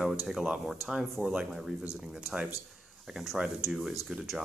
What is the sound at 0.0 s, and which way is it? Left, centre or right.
Speech, centre.